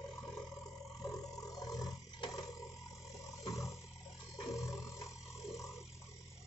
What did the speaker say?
(no speech)